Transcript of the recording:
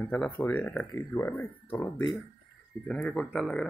De la Florida, que aquí llueve todos los días y tiene que cortar la grama.